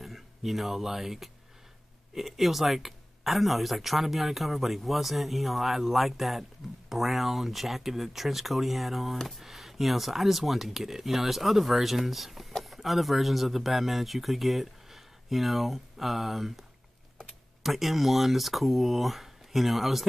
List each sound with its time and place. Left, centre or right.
0.0 s speech: centre
17.6 s speech: centre